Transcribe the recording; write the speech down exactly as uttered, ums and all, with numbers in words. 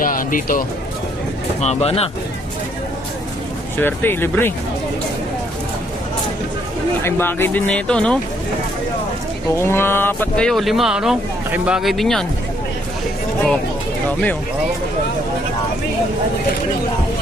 Yan, dito. Mahaba na. Swerte, libre. Laking bagay din na ito, no? O kung uh, apat kayo, lima, no? Laking bagay din yan. Oh, dami, oh.